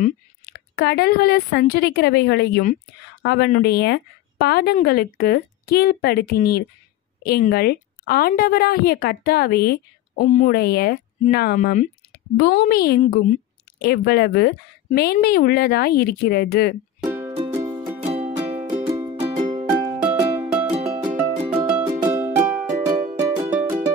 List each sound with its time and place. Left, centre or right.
0.0 s a woman's voice: left
17.0 s music: centre
18.0 s music: right
18.9 s music: centre
19.2 s music: right
20.0 s music: centre
22.0 s music: centre